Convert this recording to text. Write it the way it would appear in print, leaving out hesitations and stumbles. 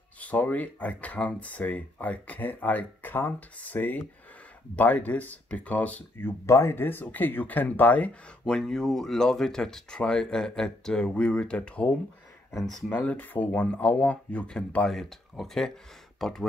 Sorry, I can't say. I can't say buy this, because you buy this, okay, you can buy when you love it at try wear it at home and smell it for 1 hour, you can buy it, okay? But when